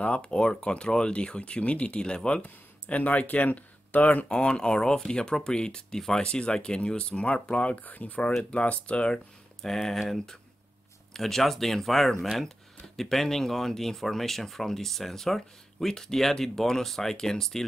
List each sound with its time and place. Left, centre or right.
0.0 s speech: left
2.4 s speech: left
4.3 s speech: centre
9.6 s speech: centre